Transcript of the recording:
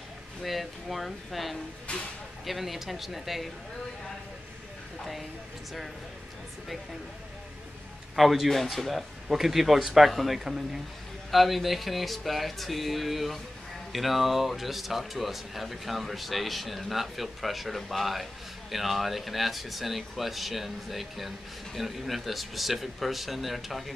With warmth and be given the attention that they deserve. That's the big thing. How would you answer that? What can people expect when they come in here? I mean, they can expect to just talk to us and have a conversation and not feel pressure to buy. They can ask us any questions. They can, even if the specific person they're talking